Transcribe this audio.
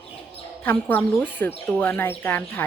ทำความรู้สึกตัวในการถ่าย